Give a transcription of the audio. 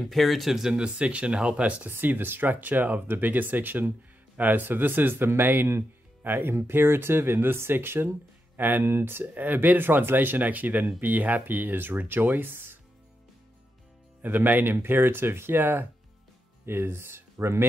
Imperatives in this section help us to see the structure of the bigger section. So this is the main imperative in this section. And a better translation actually than be happy is rejoice. And the main imperative here is remember.